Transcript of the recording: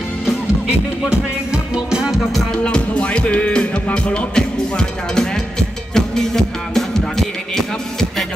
อีกหนึ่งบทเพลงครับผมนะกับการลำถวายมือทำความเคารพแด่ครูบาอาจารย์และเจ้าที่เจ้าทางณสถานที่แห่งนี้ครับแต่จะ